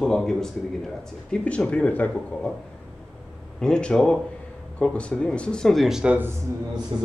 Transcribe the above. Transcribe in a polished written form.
Algebarska degeneracija. Tipičan primjer takvog kola, inače ovo, koliko sad imam, samo da vidim šta sam.